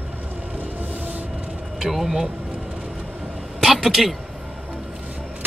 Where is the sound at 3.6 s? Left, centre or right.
Centre.